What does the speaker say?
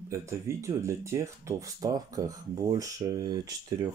Это видео для тех, кто в ставках больше 4.